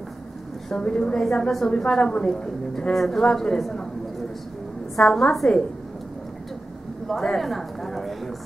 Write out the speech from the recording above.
ছবিটি উঠাইছে, আমরা ছবি পাঠাবো নাকি? হ্যাঁ, দোয়া করে। সালমা আছে? না।